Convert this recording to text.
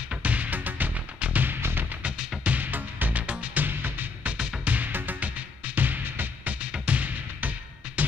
(no speech)